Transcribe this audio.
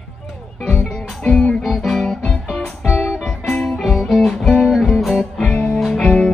(no speech)